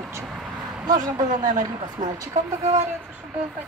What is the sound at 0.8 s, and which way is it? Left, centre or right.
Speech, right.